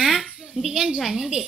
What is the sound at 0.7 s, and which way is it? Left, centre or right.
Speech, right.